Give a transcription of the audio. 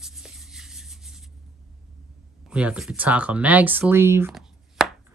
We have the Pitaka mag sleeve.